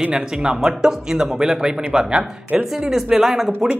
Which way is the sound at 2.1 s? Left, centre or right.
Right.